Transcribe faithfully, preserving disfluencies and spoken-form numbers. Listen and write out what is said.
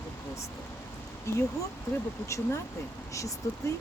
Посту. І його треба починати з чистоти.